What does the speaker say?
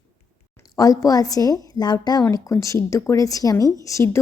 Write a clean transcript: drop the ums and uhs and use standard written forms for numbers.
অল্প আছে লাউটা অনেকক্ষণ সিদ্ধ করেছি আমি। সিদ্ধ।